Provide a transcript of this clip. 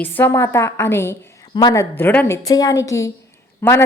విశ్వమాత అనే మన దృఢ నిశ్చయానికి, మన